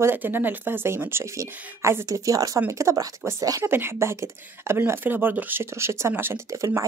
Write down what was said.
بدات ان أنا ألفها زي ما أنتم شايفين. عايزه تلفيها ارفع من كده براحتك، بس إحنا بنحبها كده. قبل ما اقفلها برده رشيت رشه سمنه عشان تتقفل معايا.